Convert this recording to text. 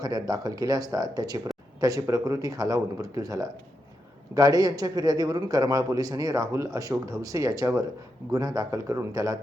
दवाखान्यात दाखल केले असता त्याची प्रकृती खालावून मृत्यू झाला. गाडे यांच्या फिर्यादीवरून करमाळा पोलिसांनी राहुल अशोक धवसे याच्यावर गुन्हा दाखल करून त्याला.